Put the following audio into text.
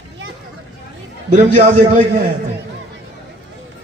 ब्रह्म जी आज एकला ही क्यों आया थे?